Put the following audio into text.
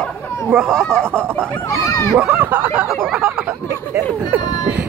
Raw. Raw. Raw.